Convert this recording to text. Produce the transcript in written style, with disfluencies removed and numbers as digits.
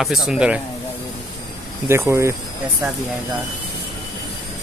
काफी सुंदर है। देखो ये ऐसा भी आएगा।